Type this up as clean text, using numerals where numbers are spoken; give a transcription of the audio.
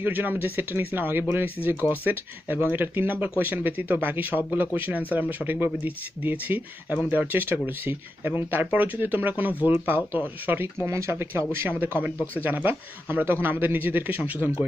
জন্য আমরা যে সেটটা নিয়েছিলাম আগে বলে নিয়েছি যে গ সেট, এবং এটার 3 নম্বর কোয়েশ্চেন ব্যতীত বাকি সবগুলো কোয়েশ্চেন অ্যান্সার আমরা সঠিকভাবে দিয়েছি এবং দেওয়ার চেষ্টা করেছি। এবং তারপরও যদি তোমরা কোনো ভুল পাও তো সঠিক প্রমাণ সাপেক্ষে অবশ্যই আমাদের কমেন্ট বক্সে জানাবা, আমরা তখন আমাদের নিজেদেরকে সংশোধন করে।